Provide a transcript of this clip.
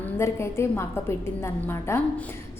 అందరికైతే మా అక్క పెట్టిందనమాట.